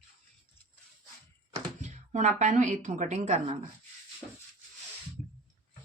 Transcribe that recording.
ہن آپاں ایہنوں ایتھوں کٹنگ کرنا گا۔